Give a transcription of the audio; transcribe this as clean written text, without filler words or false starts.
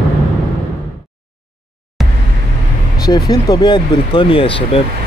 شايفين طبيعة بريطانيا يا شباب؟